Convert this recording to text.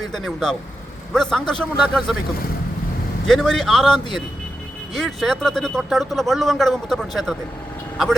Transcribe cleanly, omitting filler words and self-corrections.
തന്നെ ഉണ്ടാവും. ഇവിടെ സംഘർഷമുണ്ടാക്കാൻ ശ്രമിക്കുന്നു. ജനുവരി 6-ാം തീയതി ഈ ക്ഷേത്രത്തിന് തൊട്ടടുത്തുള്ള വള്ളുവങ്കടവ് മുത്തപ്പൻ ക്ഷേത്രത്തിൽ അവിടെ